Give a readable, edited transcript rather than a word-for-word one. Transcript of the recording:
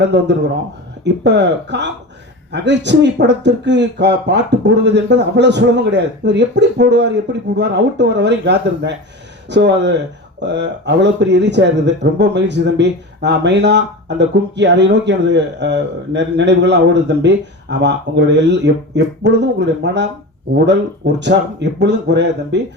கடந்து வந்திருக்கிறோம். இப்போ நகைச்சுவை படத்திற்கு பாட்டு போடுவது என்பது அவ்வளோ சுலபம் கிடையாது. இவர் எப்படி போடுவார் எப்படி போடுவார், அவுட்டு வர வரைக்கும் காத்திருந்தேன். ஸோ அது அவ்வளோ பெரிய ரீச்சாக இருக்குது. ரொம்ப மகிழ்ச்சி தம்பி. நான் மெயினாக அந்த கும்கி அதை நோக்கி எனது நினைவுகள்லாம் ஓடுது தம்பி. ஆமாம், உங்களுடைய எப்பொழுதும் உங்களுடைய மனம், உடல் உற்சாகம் எப்பொழுதும் குறையாது தம்பி.